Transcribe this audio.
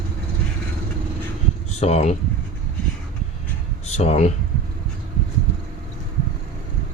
2 2